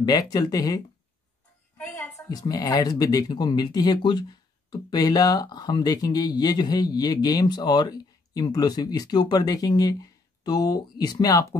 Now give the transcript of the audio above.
Back चलते हैं, इसमें एड्स भी देखने को मिलती है कुछ। तो पहला हम देखेंगे ये जो है ये गेम्स और इम्प्लोसिव, इसके ऊपर देखेंगे तो इसमें आपको।